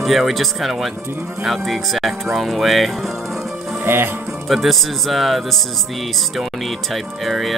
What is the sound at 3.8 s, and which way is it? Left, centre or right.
Speech, right.